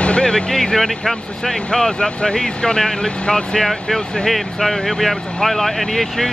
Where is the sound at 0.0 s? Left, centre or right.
Left.